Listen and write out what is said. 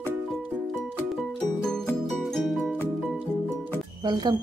Welcome.